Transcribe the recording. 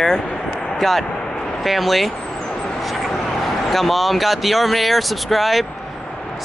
Got family. Got mom. Got the Arminator. Subscribe.